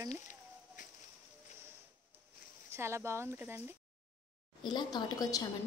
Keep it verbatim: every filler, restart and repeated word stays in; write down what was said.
చాలా బాగుంది కదండి. ఇలా తోటకు వచ్చామండి.